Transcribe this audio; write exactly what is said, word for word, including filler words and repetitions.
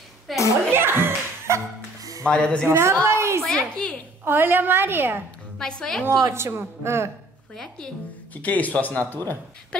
Olha! Maria desenhou Grava isso. Foi aqui. Olha, Maria. Mas foi aqui. Um ótimo. Ah. Foi aqui. Que que é isso? Sua assinatura?